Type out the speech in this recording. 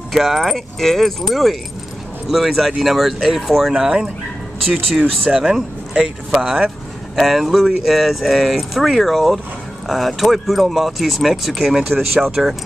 Guy is Louie. Louie's ID number is A4922785, and Louie is a 3-year-old toy poodle Maltese mix who came into the shelter.